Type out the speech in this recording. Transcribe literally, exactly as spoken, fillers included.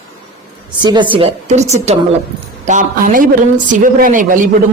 சிவசிவ. திருச்சிற்றம்பலம். தாம் அனைவரும் சிவபிரானை வழிபடும்.